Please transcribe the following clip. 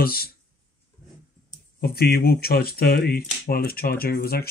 Of the Warp Charge 30 wireless charger, it was actually